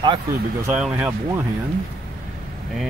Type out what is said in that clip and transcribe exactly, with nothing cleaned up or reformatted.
Awkward because I only have one hand.